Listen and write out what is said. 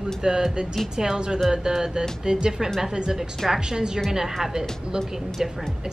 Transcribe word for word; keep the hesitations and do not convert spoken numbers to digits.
The, the details or the, the, the, the different methods of extractions, you're gonna have it looking different. It's